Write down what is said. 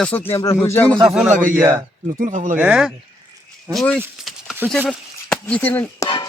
দেখছত নি, আমরা পয়সা নতুন কাপড় লাগাইয়া, নতুন কাপড় লাগাইয়া। হ্যাঁ? তুই পয়সা দিতে না।